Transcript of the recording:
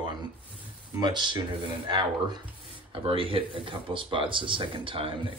On much sooner than an hour. I've already hit a couple spots the second time and it